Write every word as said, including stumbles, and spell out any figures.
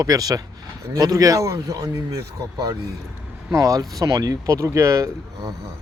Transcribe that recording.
Po pierwsze. Nie Po drugie- widziałem, że oni mnie skopali. No, ale to są oni. Po drugie, Aha.